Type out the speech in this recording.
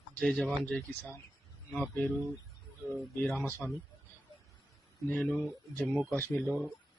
జై జవాన్ జై కిసాన్. నా పేరు బి రామస్వామి. నేను జమ్మూ కాశ్మీర్లో.